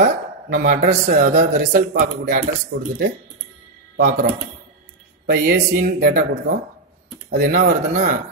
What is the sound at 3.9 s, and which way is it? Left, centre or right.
Speech, right.